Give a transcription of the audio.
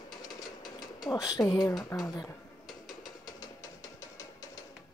I'll stay here right now then.